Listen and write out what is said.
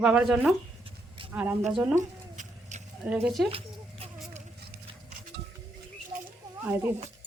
বাবার জন্য আর আমরা জন্য রেখেছি। আর এদিকে।